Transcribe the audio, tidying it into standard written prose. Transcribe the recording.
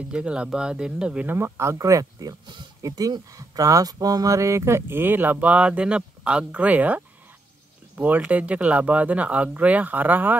එක ලබා දෙන්න වෙනම අග්‍රයක් තියෙනවා. ඉතින් ට්‍රාන්ස්ෆෝමර් එක ඒ ලබා දෙන අග්‍රය, වෝල්ටේජ් එක ලබා දෙන අග්‍රය හරහා.